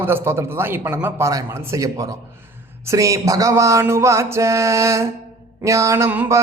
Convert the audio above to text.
ஸ்தோத்திரத்தை தான் இப்போ நம்ம பாராயணம் செய்ய போகிறோம். ஸ்ரீ பகவானுவாச்ச ஞானம்.